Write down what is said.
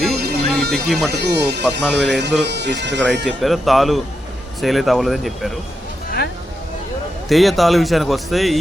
ఈ డిక్కీ మటుకు 14,500 వేసినట్టుగా రైతు చెప్పారు. తాలు సేల్ అయితే అవ్వలేదని చెప్పారు. తేజ తాలు విషయానికి వస్తే.